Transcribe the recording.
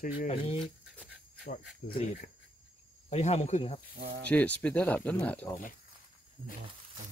อันนี้กรีดอันนี้5โมงครึ่งนะครับ Gee, it sped that up, didn't it? จะออกไหม?